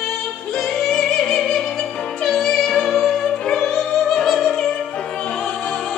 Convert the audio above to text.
Cling to the old rugged cross.